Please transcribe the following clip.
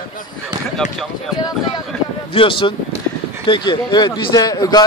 Yapacağımızı yaptık. Diyorsun. Peki, evet biz de.